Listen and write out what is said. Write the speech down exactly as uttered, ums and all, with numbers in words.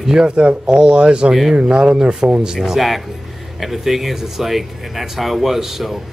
You have to have all eyes on Yeah. you, not on their phones now. Exactly. And the thing is, it's like, and that's how it was. So.